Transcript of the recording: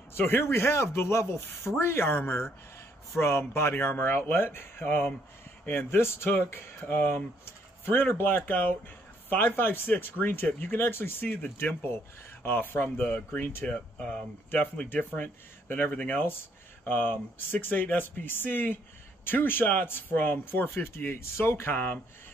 So here we have the level 3 armor from Body Armor Outlet. And this took 300 blackout, 5.56 green tip. You can actually see the dimple from the green tip. Definitely different than everything else. 6.8 SPC, two shots from 458 SOCOM.